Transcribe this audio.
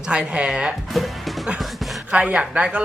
ชายแท้ ใครอยากได้ก็